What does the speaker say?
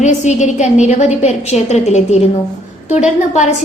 സ്വീകരിക്കാൻ നിരവധി പേർ ക്ഷേത്രത്തിലെത്തിയിരുന്നു. തുടർന്ന്.